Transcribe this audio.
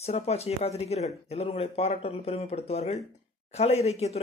சிறப்பாக செய்ய காத்திருக்கிறீர்கள். எல்லோரும் உங்களை பாராட்டுவார்கள், பெருமைப்படுத்துவார்கள். கலை இலக்கியத்துறை.